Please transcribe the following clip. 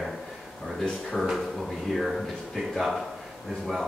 Or this curve over here gets picked up as well.